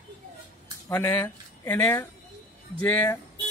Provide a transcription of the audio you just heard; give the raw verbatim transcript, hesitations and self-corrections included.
અને એને જે.